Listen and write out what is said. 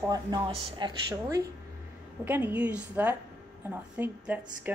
Quite nice actually. We're going to use that, and I think that's going.